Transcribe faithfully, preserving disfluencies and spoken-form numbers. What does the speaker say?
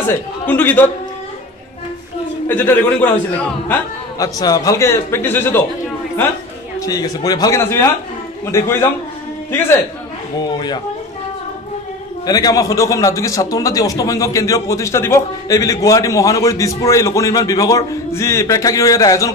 আছে কোনটো গীতত? এই যেতিয়া ৰেকৰ্ডিং কৰা হৈছিল নেকি? হা, আচ্ছা, ভালকে প্ৰেক্টিচ হৈছে তো? হা, ঠিক আছে, বঢ়িয়া, ভালকে নাচিবি। হা, মই দেখুৱাই যাম, ঠিক আছে, বঢ়িয়া। এনেকে আমাৰ সদৌ অসম নাটযোগী ছাত্ৰ সন্থাৰ যি অষ্টম সংখ্যক কেন্দ্ৰীয় প্ৰতিষ্ঠা দিৱস এইবেলি গুৱাহাটী মহানগৰী দিছপুৰৰ এই লোক নিৰ্মাণ বিভাগৰ যি প্ৰেক্ষাগৃহ ইয়াতে আয়োজন।